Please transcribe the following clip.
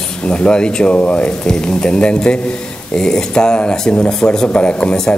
Nos lo ha dicho el intendente, están haciendo un esfuerzo para comenzar.